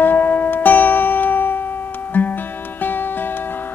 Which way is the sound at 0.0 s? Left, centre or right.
Left.